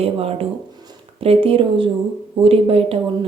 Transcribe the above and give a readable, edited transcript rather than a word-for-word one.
వాడు. ప్రతిరోజు ఊరి బయట ఉన్న.